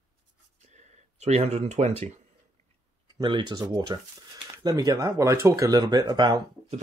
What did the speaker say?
320 milliliters of water. Let me get that while I talk a little bit about the